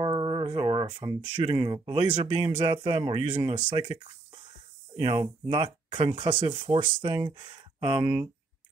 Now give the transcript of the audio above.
or if I'm shooting laser beams at them, or using a psychic, not concussive force thing.